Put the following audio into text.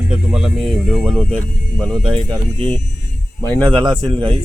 तर तुम्हाला मी व्हिडिओ बनवत आहे, कारण की महिना झाला असेल गाईस.